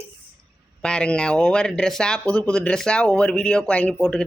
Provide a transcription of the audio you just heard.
பாருங்கள், ஒவ்வொரு ட்ரெஸ்ஸாக புது புது ட்ரெஸ்ஸாக ஒவ்வொரு வீடியோவுக்கு வாங்கி போட்டுக்கிட்டு.